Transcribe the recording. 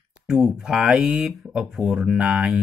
2 5 और 4 9।